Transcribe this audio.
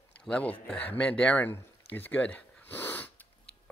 Level Mandarin is good.